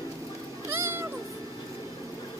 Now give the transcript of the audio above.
Elvis.